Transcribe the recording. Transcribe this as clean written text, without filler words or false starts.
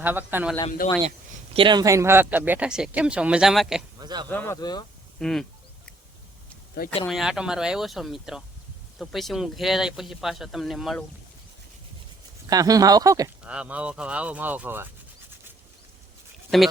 ભાવક્કાનો વાલા આમ દો અહીંયા કિરણભાઈ ને ભાવક્કા બેઠા છે. કેમ છો, મજામાં કે? મજામાં. તો અત્યારે હું અહીંયા આટો મારવા આવ્યો છું મિત્રો, તો પછી હું ઘરે જાય પછી પાછો તમને મળું. કા હું માવો ખાવ કે? હા, માવો ખાવા આવો, માવો ખાવા. તમે.